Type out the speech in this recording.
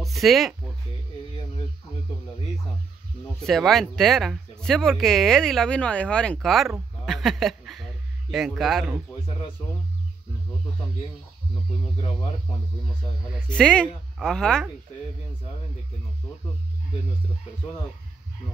Sí. Porque ella no es dobladiza. No se va entera. Sí, porque Eddie la vino a dejar en carro. En carro. Por esa razón, nosotros también no pudimos grabar cuando fuimos a dejar la silla. Sí, ajá. Porque ustedes bien saben de que nosotros, de nuestras personas,